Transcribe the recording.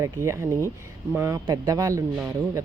అని మా పెద్దవాళ్ళు ఉన్నారు.